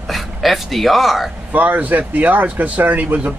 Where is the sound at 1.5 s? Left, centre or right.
Right.